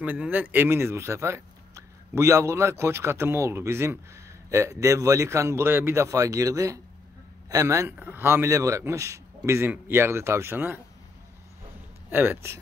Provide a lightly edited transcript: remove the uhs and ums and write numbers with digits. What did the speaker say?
Geçmediğinden eminiz bu sefer. Bu yavrular koç katımı oldu. Bizim dev Valikan buraya bir defa girdi. Hemen hamile bırakmış bizim yerli tavşanı. Evet.